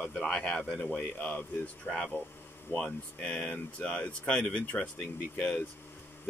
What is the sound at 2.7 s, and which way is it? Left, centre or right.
Speech, left.